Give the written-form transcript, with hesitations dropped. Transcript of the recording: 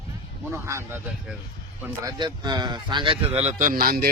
म्हणून हा अंदाज असेल. पण राज्यात सांगायचं झालं तर नांदेड.